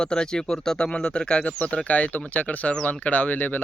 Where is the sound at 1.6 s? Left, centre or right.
Left.